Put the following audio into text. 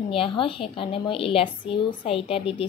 ধুনীয়া হয়, সেইকাৰণে মই ইলাচিও চাৰিটা দি দিছোঁ।